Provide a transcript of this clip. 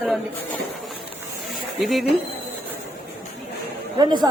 ఇది 2.